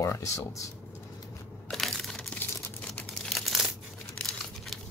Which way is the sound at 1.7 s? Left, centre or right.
Centre.